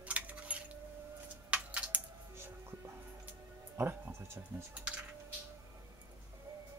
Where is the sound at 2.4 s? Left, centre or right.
Right.